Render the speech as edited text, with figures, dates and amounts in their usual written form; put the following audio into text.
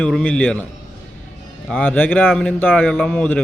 മില്ലിയാണ്. അര ഗ്രാമിനും താഴെയുള്ള മോതിരം.